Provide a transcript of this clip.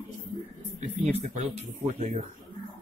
При финишной полетке выходит наверх.